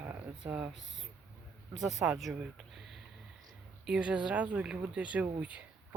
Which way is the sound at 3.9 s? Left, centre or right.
Centre.